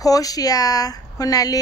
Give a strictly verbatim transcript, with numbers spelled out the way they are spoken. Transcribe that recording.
Portia, ho na le.